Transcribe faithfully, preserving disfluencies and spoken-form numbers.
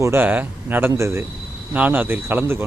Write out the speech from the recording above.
கூட நடந்தது. நான் அதில் கலந்து கொண்டேன்.